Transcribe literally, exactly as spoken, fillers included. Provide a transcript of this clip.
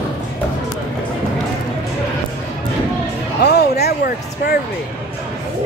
Oh, that works perfect.